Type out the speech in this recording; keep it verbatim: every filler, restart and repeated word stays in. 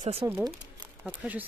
Ça sent bon. Après, je sais.